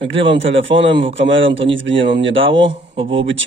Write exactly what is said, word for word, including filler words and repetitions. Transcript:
Nagrywam telefonem, bo kamerą to nic by nie nam nie dało, bo byłoby.